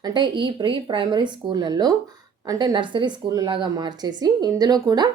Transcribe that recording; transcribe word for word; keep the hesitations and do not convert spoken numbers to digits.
అంటే ఈ pre primary స్కూళ్ళల్లో, అంటే నర్సరీ స్కూల్ లాగా మార్చేసి ఇందులో కూడా.